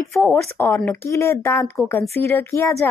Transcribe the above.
Force और नुकीले दांत को कंसीडर किया जाए।